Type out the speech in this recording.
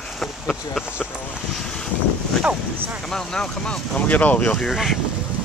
Oh, sorry. Come on now, come on. I'm gonna get all of y'all here.